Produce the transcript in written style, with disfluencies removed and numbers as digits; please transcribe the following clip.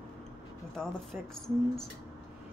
With all the fixings.